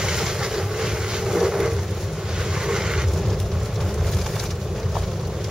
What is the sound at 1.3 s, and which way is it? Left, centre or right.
Boat, centre.